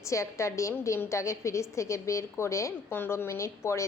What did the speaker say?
একটা ডিমটাকে ফ্রিজ থেকে বের করে 15 মিনিট পরে।